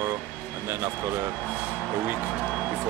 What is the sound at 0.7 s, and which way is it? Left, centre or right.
Speech, right.